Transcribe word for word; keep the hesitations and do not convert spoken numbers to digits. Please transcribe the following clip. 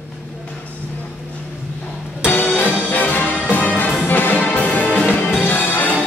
(no speech)